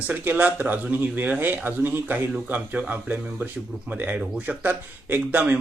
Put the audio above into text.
केला तर अजूनही वेळ आहे, अजूनही काही लोक आपल्या मेंबरशिप ग्रुपमध्ये ॲड होऊ शकतात. एकदा.